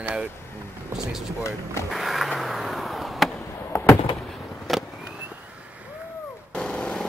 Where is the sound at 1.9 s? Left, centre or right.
Centre.